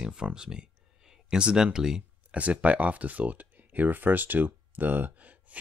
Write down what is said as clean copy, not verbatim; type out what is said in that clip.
He informs me. Incidentally, as if by afterthought, he refers to the